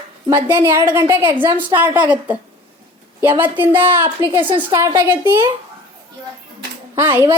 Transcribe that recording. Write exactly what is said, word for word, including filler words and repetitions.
ಮಧ್ಯಾಹ್ನ ಎರಡು ಗಂಟೆಗೆ ಎಕ್ಸಾಮ್ ಸ್ಟಾರ್ಟ್ ಆಗುತ್ತೆ. ಯಾವತ್ತಿಂದ ಅಪ್ಲಿಕೇಶನ್ ಸ್ಟಾರ್ಟ್ ಆಗೈತಿ? ಹಾಂ, ಇವತ್ತು.